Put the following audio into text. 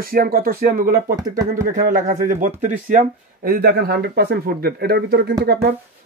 সিয়াম কত সিয়াম, এগুলো প্রত্যেকটা কিন্তু এখানে লেখা আছে যে 32 সিয়াম। এই যে দেখেন 100% ফুড গ্রেড। এটার ভিতরে কিন্তু আপনার